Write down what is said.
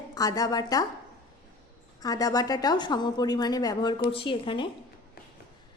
আদা বাটা, আদা বাটাটাও সমপরিমাণে ব্যবহার করছি এখানে।